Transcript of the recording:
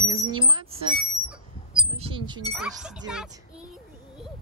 Заниматься. Вообще ничего не хочется делать.